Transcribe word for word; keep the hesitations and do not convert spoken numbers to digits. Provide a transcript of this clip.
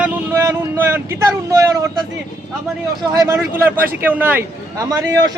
উন্নয়ন উন্নয়ন, কিতার উন্নয়ন হতাছি? আমার এই অসহায় মানুষগুলোর পাশে কেউ নাই। আমার এই।